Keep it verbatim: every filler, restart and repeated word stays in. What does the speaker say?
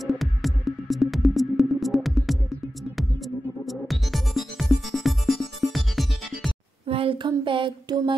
Welcome back to my